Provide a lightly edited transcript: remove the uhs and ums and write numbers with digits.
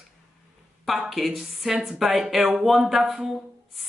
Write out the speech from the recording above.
Package sent by a wonderful.